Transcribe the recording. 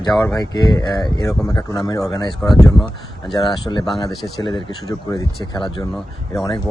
জাওয়ার ভাইকে এরকম একটা টুর্নামেন্ট অর্গানাইজ করার জন্য, যারা আসলে বাংলাদেশের ছেলেদেরকে সুযোগ করে দিচ্ছে খেলার জন্য, এটা অনেক।